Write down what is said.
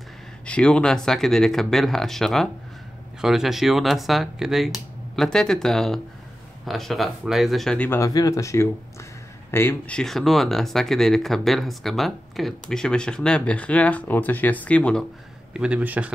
שיעור נעשה כדי לקבל העשרה? יכול להיות שהשיעור נעשה כדי לתת את ההעשרה, אולי זה שאני מעביר את השיעור. האם שכנוע נעשה כדי לקבל הסכמה? כן, מי שמשכנע בהכרח רוצה שיסכימו לו. אם אני משכנע